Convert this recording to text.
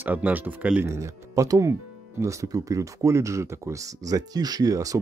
«Однажды в Калинине». Потом наступил период в колледже, такое затишье, особо.